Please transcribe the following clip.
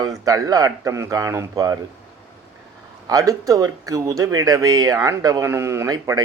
தள்ளாட்டம் காணும் பாரு. அடுத்தவர்க்கு உதவிடவே ஆண்டவனும் உனை.